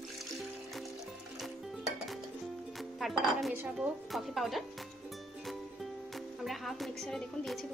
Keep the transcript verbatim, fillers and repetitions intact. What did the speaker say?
তারপর আমরা মেশাবো coffee powder. আমরা হাফ মিক্সারে দেখুন দিয়েছি।